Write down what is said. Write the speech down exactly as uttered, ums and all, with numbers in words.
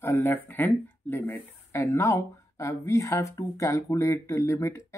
a left hand limit. And now uh, we have to calculate the limit.